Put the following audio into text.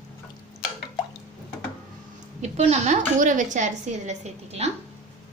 இப்போ நம்ம ஊற வச்ச அரிசி இதில் சேர்த்திக்கலாம்.